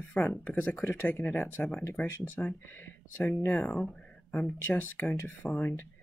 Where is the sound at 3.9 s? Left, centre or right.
Centre.